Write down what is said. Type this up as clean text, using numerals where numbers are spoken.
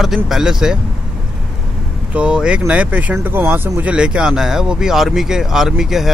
दिन पहले से। तो एक नए पेशेंट को वहाँ से मुझे लेके आना है, वो भी आर्मी के है।